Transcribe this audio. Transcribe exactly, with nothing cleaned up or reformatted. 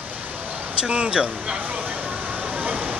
충전.